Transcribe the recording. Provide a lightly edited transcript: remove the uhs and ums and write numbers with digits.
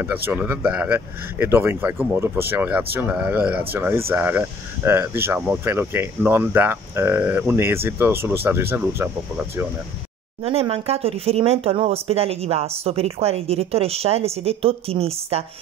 Da dare e dove in qualche modo possiamo razionalizzare diciamo, quello che non dà un esito sullo stato di salute della popolazione. Non è mancato riferimento al nuovo ospedale di Vasto, per il quale il direttore Schael si è detto ottimista.